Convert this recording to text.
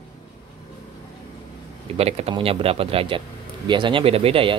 Dibalik ketemunya berapa derajat. Biasanya beda-beda ya.